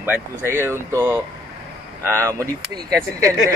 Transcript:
Bantu saya untuk modifikasikan saya.